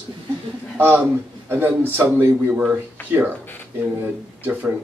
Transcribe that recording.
And then suddenly we were here in a different